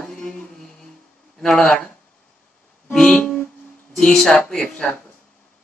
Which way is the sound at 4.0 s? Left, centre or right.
Centre.